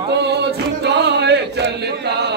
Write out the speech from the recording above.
को झुकाए चलता।